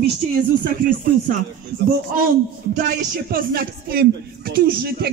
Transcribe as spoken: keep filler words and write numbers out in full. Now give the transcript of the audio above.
Jezusa Chrystusa, bo On daje się poznać tym, którzy tego